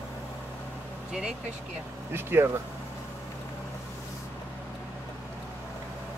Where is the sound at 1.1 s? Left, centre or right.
Centre.